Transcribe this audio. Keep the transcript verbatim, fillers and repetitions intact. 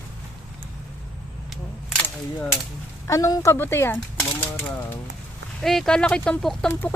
Oh, ayan. Anong kabuti yan? Mamarang. Eh, kalaki tumpok-tumpok.